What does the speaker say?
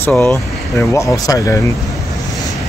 So when you walk outside, then.